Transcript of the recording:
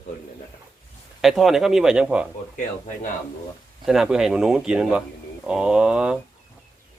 เพิ่นน่ะนะ ไอ้ท่อเนี่ยเขามีไว้หยังพ่อ กดแก้วใส่น้ำหรือว่า ใส่น้ำเพื่อให้หนูๆมันกินแมันบ่อ๋อ